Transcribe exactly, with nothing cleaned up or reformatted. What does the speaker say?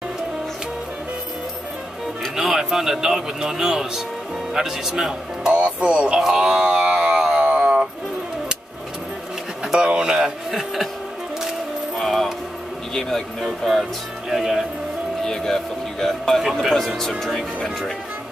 You know, I found a dog with no nose. How does he smell? Awful. Awful. Ah. Boner. Wow. You gave me like no cards. Yeah, guy. Yeah, guy. Fuck you, guy. I'm the president, so drink and drink.